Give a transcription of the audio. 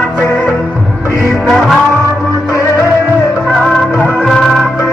गीत आमुचे.